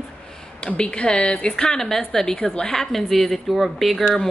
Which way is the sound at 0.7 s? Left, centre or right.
Left.